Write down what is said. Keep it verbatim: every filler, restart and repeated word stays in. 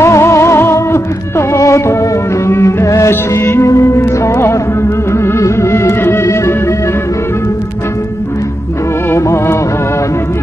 떠도는 내 신사를 너만.